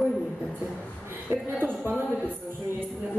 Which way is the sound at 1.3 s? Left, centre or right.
Right.